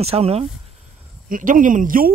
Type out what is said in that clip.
Sao nữa? Giống như mình vú.